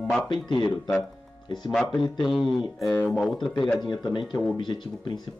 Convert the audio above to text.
Mapa inteiro, tá? Esse mapa ele tem uma outra pegadinha também, que é o objetivo principal.